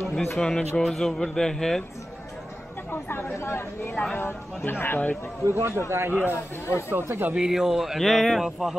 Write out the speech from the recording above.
This one goes over their heads. It's like we got the guy here also take a video and for her.